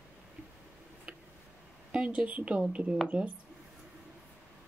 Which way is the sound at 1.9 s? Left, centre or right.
Right.